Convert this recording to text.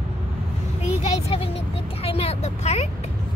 Are you guys having a good time at the park?